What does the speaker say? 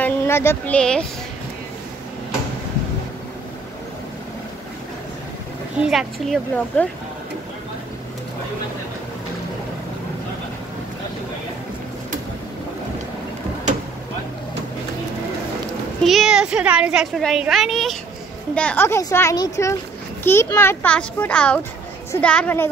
Another place. He's actually a blogger. Yeah, so that is Expo 2020. Okay, so I need to keep my passport out so that when I